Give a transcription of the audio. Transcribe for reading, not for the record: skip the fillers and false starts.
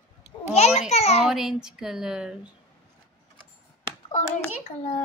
Yellow color. Orange color. Orange color.